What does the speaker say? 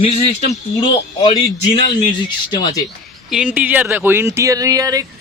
Music system পুরো original music system আছে। Interior দেখো, ইন্টেরিয়ারে।